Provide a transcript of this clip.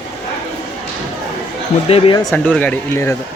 ಮುದ್ದೇಬಿಹಾಳ್ ಸಂಡೂರು ಗಾಡಿ ಇಲ್ಲಿರೋದು.